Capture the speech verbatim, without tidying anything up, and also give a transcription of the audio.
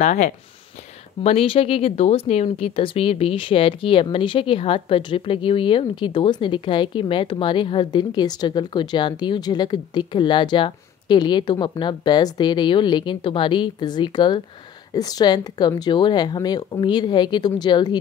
है। मनीषा के एक दोस्त ने उनकी तस्वीर भी शेयर की है। मनीषा के हाथ पर ड्रिप लगी हुई है। उनकी दोस्त ने लिखा है कि मैं तुम्हारे हर दिन के स्ट्रगल को जानती हूँ। झलक दिखला जा के लिए तुम अपना बेस्ट दे रही हो, लेकिन तुम्हारी फिजिकल स्ट्रेंथ कमज़ोर है। हमें उम्मीद है कि तुम जल्द ही।